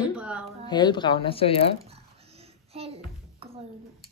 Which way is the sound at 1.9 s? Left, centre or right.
Centre.